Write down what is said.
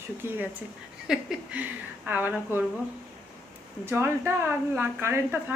শুকিয়ে গেছে, আবারও করব। জলটা আর কারেন্টটা।